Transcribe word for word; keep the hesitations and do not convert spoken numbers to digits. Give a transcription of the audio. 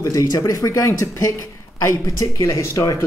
The detail, but if we're going to pick a particular historical